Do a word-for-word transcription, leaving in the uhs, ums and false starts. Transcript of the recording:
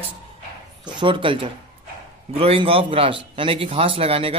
Sod culture, growing of grass, यानी कि घास लगाने का।